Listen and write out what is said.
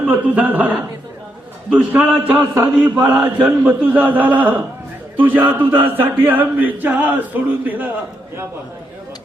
तुझा झाला. दुष्काळाच्या सानी बाळा जन्म तुझा झाला. तुझ्या दुधासाठी आम्ही चहा सोडून दिला.